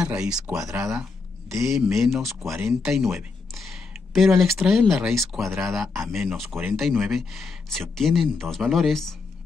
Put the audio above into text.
Raíz cuadrada de menos 49. Pero al extraer la raíz cuadrada a menos 49, se obtienen dos valores.